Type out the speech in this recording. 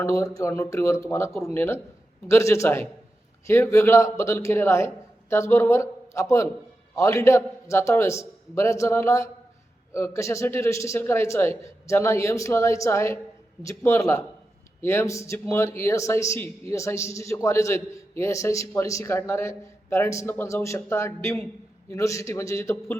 बॉन्डवर किंवा नोटरीवर तुम्हाला करून नेणं गरजेचं आहे. हे वेगळा बदल केलेला आहे. त्याचबरोबर आपण ऑल इंडियात जाता वेळेस बऱ्याच जणांना कशासाठी रजिस्ट्रेशन करायचं आहे, ज्यांना एम्सला जायचं आहे, जिपमरला, AIIMS, JIPMER, ESIC, ESICचे जे कॉलेज आहेत, ESIC policy काढणाऱ्या पॅरेंट्सनं पण जाऊ शकता. डीम युनिव्हर्सिटी म्हणजे जिथं फुल.